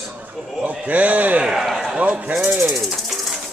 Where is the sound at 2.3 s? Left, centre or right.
Right.